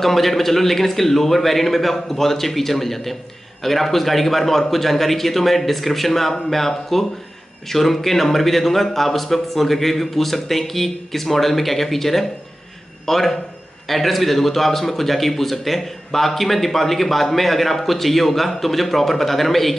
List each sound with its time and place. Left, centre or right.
0.0 s a man's voice: centre